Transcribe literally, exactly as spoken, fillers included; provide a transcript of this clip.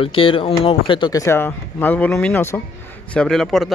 Cualquier un objeto que sea más voluminoso, se abre la puerta.